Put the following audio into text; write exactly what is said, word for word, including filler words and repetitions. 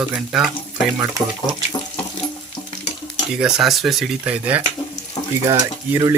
ಗಂಟ ಫ್ರೈ ಮಾಡ್ಕೋಬೇಕು. ಈಗ ಸಾಸಿವೆ ಸಿಡಿತಾ ಇದೆ. ಈಗ ಈರುಳ್ಳಿ.